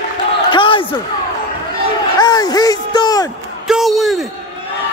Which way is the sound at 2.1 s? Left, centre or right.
Centre.